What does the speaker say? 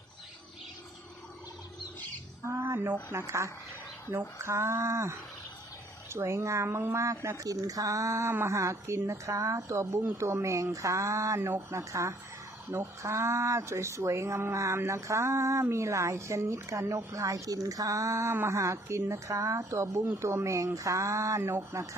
นกนะคะ นกค่ะ สวยงามมากๆนะกินค่ะมาหากินนะคะ ตัวบุ้งตัวแมงค่ะนกนะคะ นกค่ะสวยๆงามๆนะคะ มีหลายชนิดค่ะนกลายกินค่ะมาหากินนะคะ ตัวบุ้งตัวแมงค่ะนกนะคะ